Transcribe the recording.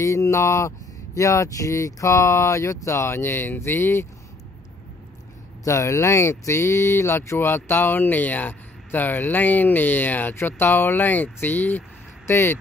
No yog tsis kho yuav txom nyem ntxiv. Txawm leej txiv los tsuas tau niam, txawm leej niam tsuas tau leej txiv. Tej.